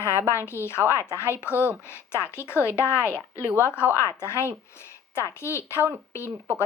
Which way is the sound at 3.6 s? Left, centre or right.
Left.